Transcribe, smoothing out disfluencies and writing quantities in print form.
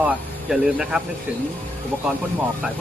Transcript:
อย่าลืมนะครับนึกถึงอุปกรณ์พ่นหมอกสาย